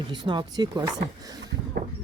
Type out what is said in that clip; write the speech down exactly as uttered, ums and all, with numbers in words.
Дійсно, акції класні.